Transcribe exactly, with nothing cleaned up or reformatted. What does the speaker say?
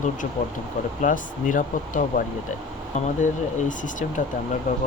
সৌন্দর্য বর্ধন করে, প্লাস নিরাপত্তাও বাড়িয়ে দেয়। আমাদের এই সিস্টেমটাতে আমরা ব্যবহার।